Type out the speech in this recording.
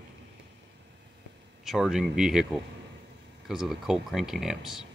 charging vehicle because of the cold cranking amps.